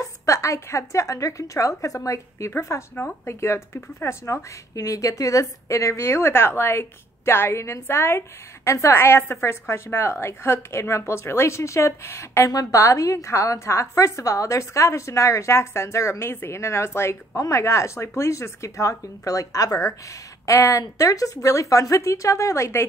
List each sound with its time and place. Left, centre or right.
0.0 s a woman's voice: left
2.5 s speech: left
7.8 s speech: left
8.6 s speech: left
12.4 s a woman's voice: left